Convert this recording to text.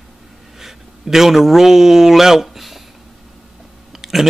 They're on the roll out. And